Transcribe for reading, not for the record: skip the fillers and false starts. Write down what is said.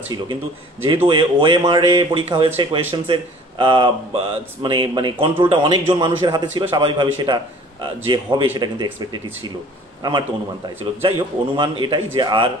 ছিল, কিন্তু যেহেতু ওএমআর এ পরীক্ষা হয়েছে, কোয়েশ্চেন্সের মানে মানে কন্ট্রোলটা অনেকজন মানুষের হাতে ছিল, স্বাভাবিকভাবে সেটা যে হবে সেটা কিন্তু এক্সপেক্টেডই ছিল। আমার তো অনুমান তাই ছিল। যাই হোক, অনুমান এটাই যে আর।